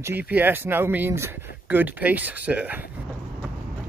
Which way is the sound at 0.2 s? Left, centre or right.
Right.